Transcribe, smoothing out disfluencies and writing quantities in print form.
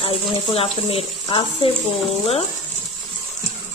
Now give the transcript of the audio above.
Aí vou refogar primeiro a cebola.